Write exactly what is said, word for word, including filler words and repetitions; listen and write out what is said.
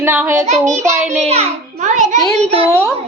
না হয়ে তো উপায় নেই, কিন্তু।